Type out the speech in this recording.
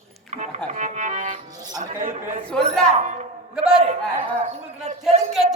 அந்த கையில பேர் சொல்றா. இங்க பாரு, உங்களுக்கு நான் தெலுங்கு.